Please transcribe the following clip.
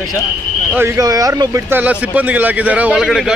ಈಗ ಯಾರನ್ನೂ ಬಿಡ್ತಾ ಇಲ್ಲ, ಸಿಬ್ಬಂದಿಗಳು ಹಾಕಿದ್ದಾರೆ ಒಳಗಡೆ.